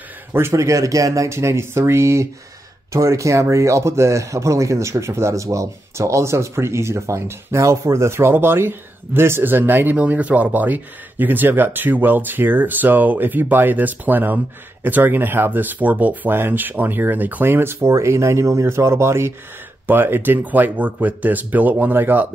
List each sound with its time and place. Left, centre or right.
0.3 s speech: right